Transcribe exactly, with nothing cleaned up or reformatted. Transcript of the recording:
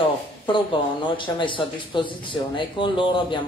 Pro bono ci ha messo a disposizione e con loro abbiamo